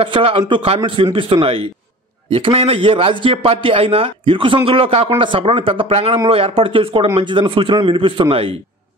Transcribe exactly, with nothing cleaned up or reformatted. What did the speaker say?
లక్షల అంటూ కామెంట్స్ వినిపిస్తున్నాయి. ఇకనైనా ఏ రాజకీయ పార్టీ అయినా ఇరుకు సందుల్లో కాకుండా సభలను పెద్ద ప్రాంగణంలో ఏర్పాటు చేసుకోవడం మంచిదన్న సూచనలు వినిపిస్తున్నాయి.